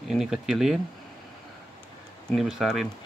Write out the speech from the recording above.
Ini kecilin, ini besarin.